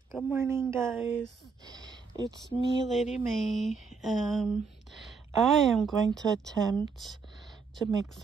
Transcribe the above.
Good morning, guys. It's me, Lady May. I am going to attempt to make